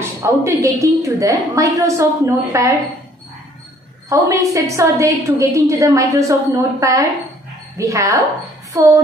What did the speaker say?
How to get into the Microsoft Notepad? How many steps are there to get into the Microsoft Notepad? We have 4